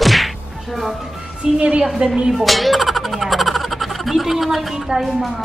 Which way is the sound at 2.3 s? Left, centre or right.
Centre.